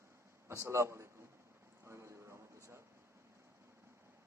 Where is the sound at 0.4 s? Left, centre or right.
Right.